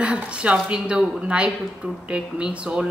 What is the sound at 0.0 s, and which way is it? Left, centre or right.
A woman's voice, centre.